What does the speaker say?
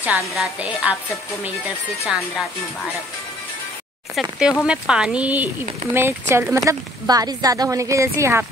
चांद रात है। आप सबको मेरी तरफ से चांद रात मुबारक। सकते हो मैं पानी में चल, मतलब बारिश ज़्यादा होने की वजह से यहाँ।